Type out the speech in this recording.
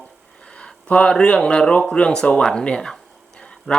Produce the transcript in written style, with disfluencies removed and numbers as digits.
เพราะเรื่องนรกเรื่องสวรรค์เนี่ย